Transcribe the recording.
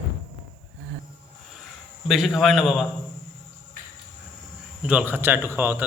বেশি খাওয়াই না বাবা, জল খাচ্ছে, একটু খাওয়াও।